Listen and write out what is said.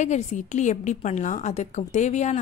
வரகரிசி இட்லி எப்படி பண்ணலாம், அதுக்கு தேவையான